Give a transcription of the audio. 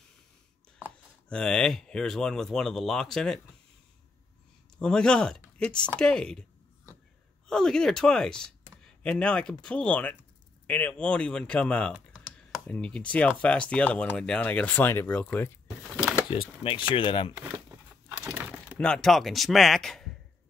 Hey, here's one with one of the locks in it. Oh my God, it stayed. Oh, look at there, twice. And now I can pull on it and it won't even come out. And you can see how fast the other one went down. I got to find it real quick. Just make sure that I'm not talking smack.